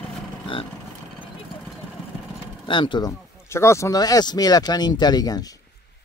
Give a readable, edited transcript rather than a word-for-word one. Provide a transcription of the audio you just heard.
Nem. Nem tudom. Csak azt mondom, eszméletlen intelligens.